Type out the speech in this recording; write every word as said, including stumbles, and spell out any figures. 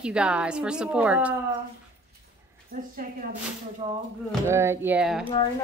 You guys for support. Uh, let's check it out. Make sure it's all good. Good, yeah. You already know.